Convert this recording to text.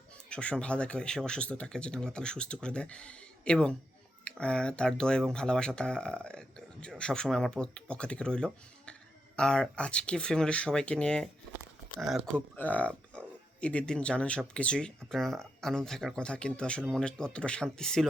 সবসময় ভালো থাকে, সে অসুস্থ, তাকে যেন আল্লাহ তাআলা সুস্থ করে দেয় এবং তার দয়া এবং ভালোবাসা তা সবসময় আমার পক্ষ থেকে রইল। আর আজকে ফ্যামিলির সবাইকে নিয়ে খুব ঈদের দিন জানেন সব কিছুই, আপনারা আনন্দ থাকার কথা, কিন্তু আসলে মনের অতটা শান্তি ছিল।